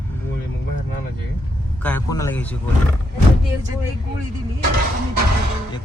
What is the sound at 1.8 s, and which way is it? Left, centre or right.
Speech, centre.